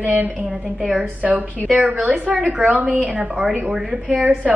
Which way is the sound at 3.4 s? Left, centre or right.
Centre.